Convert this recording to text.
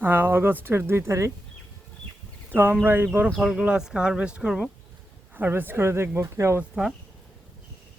অগস্টের 2 তারিখ। তো আমরা এই বড় ফলগুলো আজকে হারভেস্ট করব। হারভেস্ট করে দেখব কী অবস্থা।